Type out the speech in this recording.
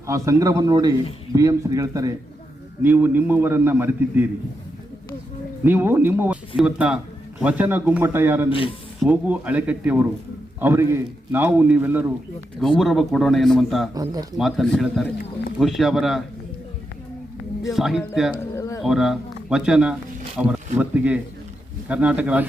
ಆ ಸಂಗ್ರಹವನ್ನು ನೋಡಿ BM Shri ಹೇಳ್ತಾರೆ, ನೀವು ನಿಮ್ಮವರನ್ನ ಮರೆತಿದ್ದೀರಿ, ನೀವು ನಿಮ್ಮ ಇವತ್ತ ವಚನ ಗುಮ್ಮಟ ಯಾರಂದ್ರೆ ಹೋಗು ಅಳೆಕಟ್ಟಿಯವರು, ಅವರಿಗೆ ನಾವು ನೀವೆಲ್ಲರೂ ಗೌರವ ಕೊಡೋಣ ಎನ್ನುವಂಥ ಮಾತನ್ನು ಹೇಳ್ತಾರೆ. ಬಹುಶಃ ಅವರ ಸಾಹಿತ್ಯ, ಅವರ ವಚನ, ಅವರ ಇವತ್ತಿಗೆ ಕರ್ನಾಟಕ ರಾಜ್ಯ.